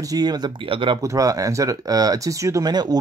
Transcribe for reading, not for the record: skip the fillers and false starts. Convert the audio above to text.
चाहिए, मतलब कि अगर आपको थोड़ा आंसर अच्छे से चाहिए तो मैंने वो।